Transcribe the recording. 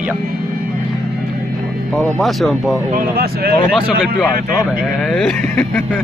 Paolo Basso è un po' Paolo Basso che è il più alto, vabbè.